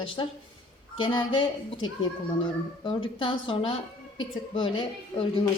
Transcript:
Arkadaşlar, genelde bu tekniği kullanıyorum. Ördükten sonra bir tık böyle örgümü.